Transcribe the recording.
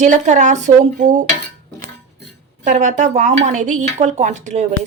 జీలకర్ర, సోంపు, తర్వాత వాము అనేది ఈక్వల్ క్వాంటిటీలో.